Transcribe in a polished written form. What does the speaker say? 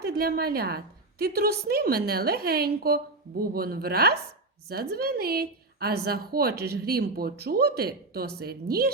Для малят. Ти трусни мене легенько, бубон враз задзвенить, а захочеш грім почути, то сильніше.